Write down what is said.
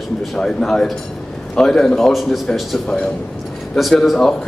Bescheidenheit, heute ein rauschendes Fest zu feiern. Dass wir das auch